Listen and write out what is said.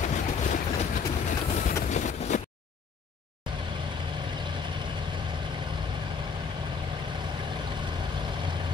(no speech)